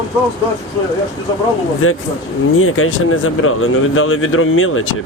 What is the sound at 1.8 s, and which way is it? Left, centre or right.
Speech, left.